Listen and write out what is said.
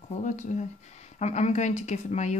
Call it. I'm going to give it my